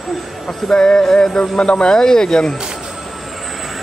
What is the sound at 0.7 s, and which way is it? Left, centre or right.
Speech, left.